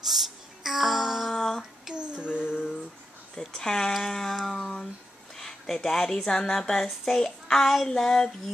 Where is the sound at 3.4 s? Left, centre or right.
Centre.